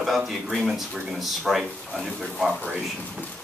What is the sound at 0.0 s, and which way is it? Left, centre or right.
Speech, centre.